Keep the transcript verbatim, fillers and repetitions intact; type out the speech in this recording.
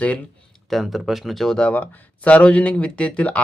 त्यानंतर प्रश्न चौदावा, सार्वजनिक वित्तातील.